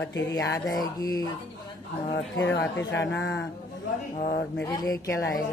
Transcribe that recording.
तेरी याद आएगी और फिर वापस आना और मेरे लिए क्या लाएगा।